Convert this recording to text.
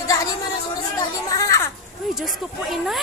Daddy, mana si Daddy, ma. Uy, Diyos ko po, inay.